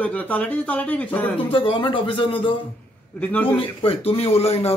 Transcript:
तलाठी तलाठी विचार. तुमचो government officer न्हू तो. It is not. तुमी पळय, तुमी उलयना.